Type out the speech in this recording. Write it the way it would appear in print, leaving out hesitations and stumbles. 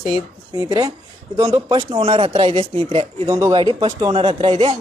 ಸ್ನೇಹಿತರೆ. ಇದೊಂದು first owner ಹತ್ರ ಇದೆ ಸ್ನೇಹಿತರೆ. ಇದೊಂದು ಗಾಡಿ ಫಸ್ಟ್ ಓನರ್ ಹತ್ರ ಇದೆ.